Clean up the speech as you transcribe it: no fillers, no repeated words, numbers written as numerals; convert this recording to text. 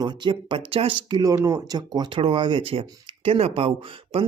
જે 50 કિલોનો જે કોથળો આવે છે તેના ભાવ.